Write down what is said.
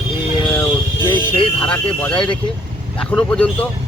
যে সেই ধারাকে বজায় রেখে এখনও পর্যন্ত।